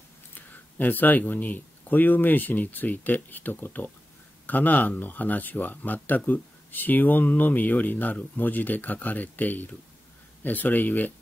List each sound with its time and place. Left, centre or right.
0.3 s speech: left